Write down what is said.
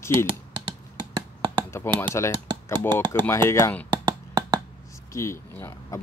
Skill ataupun Mat Saleh khabar kemahiran ski. Tengok.